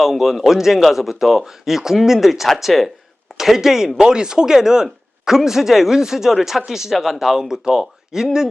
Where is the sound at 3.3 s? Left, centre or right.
Centre.